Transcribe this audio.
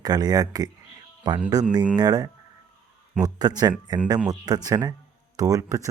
കളിയാക്കി. പണ്ട് നിങ്ങളുടെ മുത്തച്ഛൻ എന്റെ മുത്തച്ഛനെ തോൽപ്പിച്ച.